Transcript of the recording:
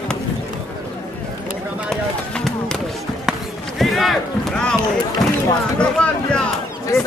Bravo! Sulla guardia!